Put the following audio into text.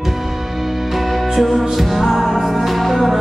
좀 잘.